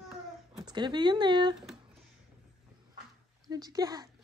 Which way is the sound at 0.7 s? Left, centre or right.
Centre.